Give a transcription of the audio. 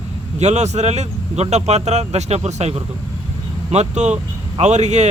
ಗೆಲ್ಲಿಸೋದ್ರಲ್ಲಿ ದೊಡ್ಡ ಪಾತ್ರ ದರ್ಶನಾಪುರ ಸಾಹೇಬ್ರದ್ದು. ಮತ್ತು ಅವರಿಗೆ.